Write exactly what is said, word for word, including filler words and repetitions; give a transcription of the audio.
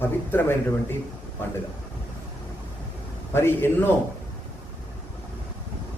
పవిత్రమైనటువంటి పండుగ. మరి ఎన్నో.